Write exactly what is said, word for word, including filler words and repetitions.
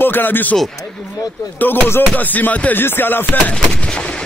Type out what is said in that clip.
Mboka na biso, tokozoka nsima te jusqu'à la fin.